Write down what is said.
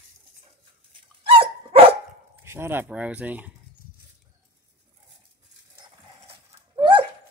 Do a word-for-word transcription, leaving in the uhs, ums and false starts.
Shut up, Rosie.